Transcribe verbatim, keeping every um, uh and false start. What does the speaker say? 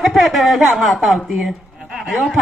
Ka po be ga nga tau ti. Yo.